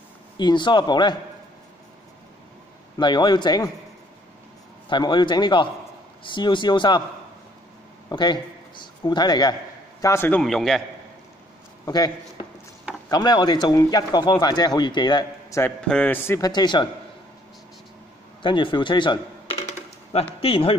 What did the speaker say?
Insoluble 咧，例如我要整題目，我要整呢個 CuCO3，OK，固體嚟嘅，加水都唔溶嘅，OK。咁咧，我哋做一個方法啫，好易記咧，就係 precipitation，跟住 filtration。嗱，既然佢